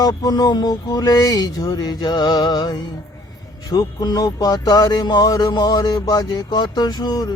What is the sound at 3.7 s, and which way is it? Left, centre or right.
Music, left.